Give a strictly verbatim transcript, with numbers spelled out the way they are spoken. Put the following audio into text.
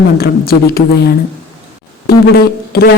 മന്ത്രം ജപിക്കുകയാണ്. ഇവിടെ.